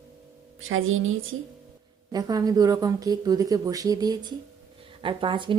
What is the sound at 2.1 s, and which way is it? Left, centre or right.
A woman's voice, centre.